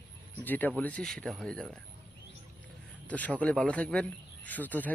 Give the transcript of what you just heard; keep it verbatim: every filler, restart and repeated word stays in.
যেটা বলেছি সেটা হয়ে যাবে। তো সকলে ভালো থাকবেন, সুস্থ থাকবেন।